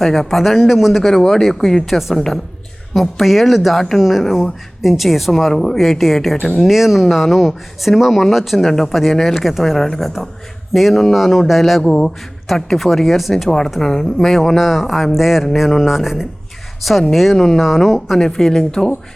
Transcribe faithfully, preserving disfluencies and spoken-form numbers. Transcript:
పైగా పదండి ముందుకని వర్డ్ ఎక్కువ యూజ్ చేస్తుంటాను. ముప్పై ఏళ్ళు దాటిన నుంచి సుమారు eighty eighty eighty నేనున్నాను సినిమా మొన్న వచ్చిందండి, పదిహేను ఏళ్ళ క్రితం, ఇరవై ఏళ్ళ క్రితం. నేనున్నాను dialogue thirty four years నుంచి వాడుతున్నాను. మై హోనా, I'm there, నేనున్నానని. So నేనున్నాను అనే ఫీలింగ్తో.